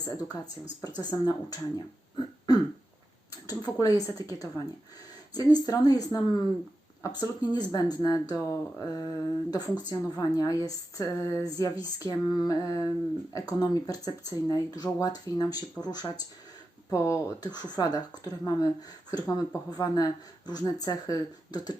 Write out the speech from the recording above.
Z edukacją, z procesem nauczania. Czym w ogóle jest etykietowanie? Z jednej strony jest nam absolutnie niezbędne do funkcjonowania, jest zjawiskiem ekonomii percepcyjnej. Dużo łatwiej nam się poruszać po tych szufladach, w których mamy pochowane różne cechy dotyczące